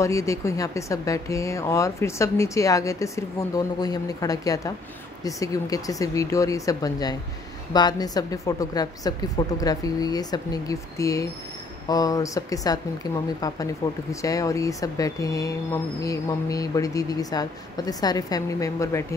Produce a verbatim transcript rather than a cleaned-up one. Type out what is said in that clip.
और ये देखो यहाँ पे सब बैठे हैं और फिर सब नीचे आ गए थे, सिर्फ उन दोनों को ही हमने खड़ा किया था जिससे कि उनके अच्छे से वीडियो और ये सब बन जाए। बाद में सबने फ़ोटोग्राफी, सबकी फ़ोटोग्राफी हुई है, सबने गिफ्ट दिए और सबके साथ में उनके मम्मी पापा ने फ़ोटो खिंचाए। और ये सब बैठे हैं मम्मी मम्मी बड़ी दीदी के साथ, मतलब सारे फैमिली मेम्बर बैठे।